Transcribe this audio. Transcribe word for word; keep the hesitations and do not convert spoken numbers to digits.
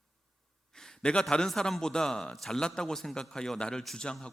내가 다른 사람보다 잘났다고 생각하여 나를 주장하고.